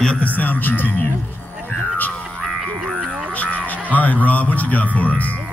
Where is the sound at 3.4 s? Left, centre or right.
Left.